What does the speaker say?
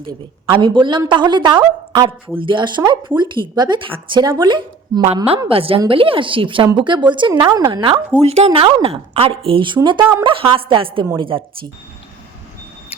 দেবে। আমি বললাম তাহলে দাও। আর ফুল দেওয়ার সময় ফুল ঠিকভাবে থাকছে না বলে মাম্মাম বজরংবলী আর শিবশম্ভুকে বলছে নাও না নাও, ফুলটা নাও না। আর এই শুনে তো আমরা হাসতে হাসতে মরে যাচ্ছি।